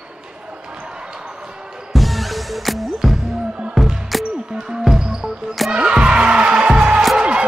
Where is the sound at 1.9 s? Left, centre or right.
Centre.